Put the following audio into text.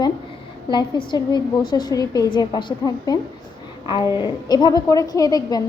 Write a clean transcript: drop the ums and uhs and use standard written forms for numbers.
Lifestyle with বউ শাশুড়ি পেজের পাশে থাকবেন। আর এভাবে করে খেয়ে দেখবেন।